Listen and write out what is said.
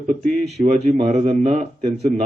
छत्रपती शिवाजी महाराजांना त्यांचं नाव.